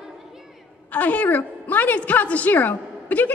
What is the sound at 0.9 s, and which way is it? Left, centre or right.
A woman's voice, left.